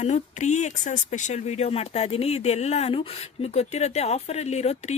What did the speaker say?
ನಾನು 3XL special video ಮಾಡ್ತಾ ಇದ್ದೀನಿ. ಇದೆಲ್ಲಾನು ನಿಮಗೆ ಗೊತ್ತಿರುತ್ತೆ, ಆಫರಲ್ಲಿರೋ 3.